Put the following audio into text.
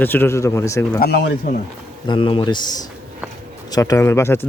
ছোটো ছোটো মরিচ এগুলো। ধান্না মরিচ না। ধান্য মরিচ চট্টগ্রামের বাসাতে।